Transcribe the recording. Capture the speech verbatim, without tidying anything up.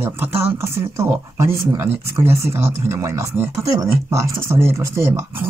パターン化すると、まあ、リズムがね、作りやすいかなというふうに思いますね。例えばね、まあ一つの例として、まあ、こ